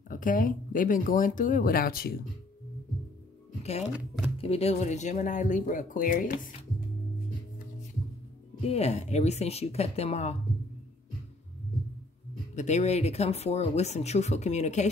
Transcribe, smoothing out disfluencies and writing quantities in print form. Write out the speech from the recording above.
Okay? They've been going through it without you. Okay? Can be dealing with a Gemini, Libra, Aquarius. Yeah, ever since you cut them off. But they ready to come forward with some truthful communication.